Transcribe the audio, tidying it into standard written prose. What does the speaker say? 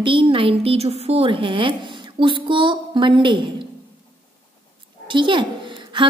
1990 जो 4 है उसको मंडे है, ठीक है।